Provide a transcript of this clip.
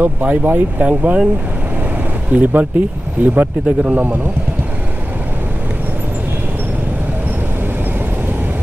Bye bye Tank Bund, Liberty దగ్గర ఉన్నాం మనం.